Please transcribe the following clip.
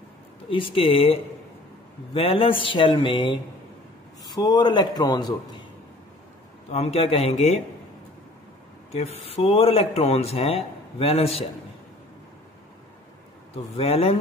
तो इसके valence shell में 4 इलेक्ट्रॉन्स होते हैं। तो हम क्या कहेंगे कि 4 इलेक्ट्रॉन्स हैं वैलेंस शेल में। तो वैलेंस